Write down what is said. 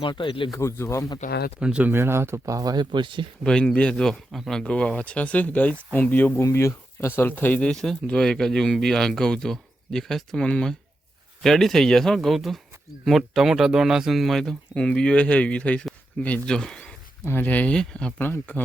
માટે એટલે ઘઉં જોવા માટે આવ્યા, પણ જો મેળ આવે તો પાવાય પડશે. ભાઈ બે જો આપણા ઘઉં આવા છે ગાઈસ, ઊંબીઓ બુંબીઓ અસલ થઈ જશે. જો એક હજી ઊંબી આ ઘઉં જો દેખાય છે તો મને રેડી થઈ ગયા છે ઘઉં તો, મોટા મોટા દોણા છે મય તો ઊંબીઓ એ એવી થઈ છે ગાઈસ. જો અરે એ આપણા ઘઉં.